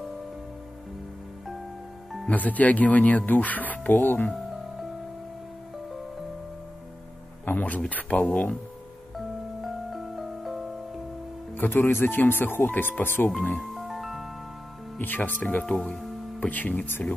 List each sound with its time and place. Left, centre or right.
2.2 s speech: left
7.4 s speech: left
9.1 s music: centre
11.5 s speech: left
13.6 s music: centre
15.0 s speech: left